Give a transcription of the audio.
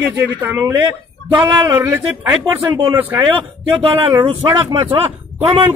जेबी तामाङले दलालहरूले चाहिँ 5% बोनस खायो, त्यो दलालहरू सडकमा छ। कमान।